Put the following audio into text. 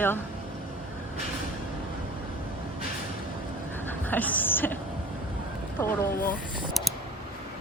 아이씨, 더러워.